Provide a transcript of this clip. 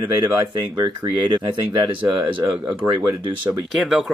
Innovative, I think, very creative. I think that is a great way to do so. But you can't Velcro